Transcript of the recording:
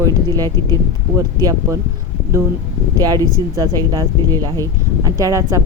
Point दिला आहे, तिथे वरती आपण 2 ते 2.5 इंचाचा एक डास दिलेला आहे आणि त्या डासचा.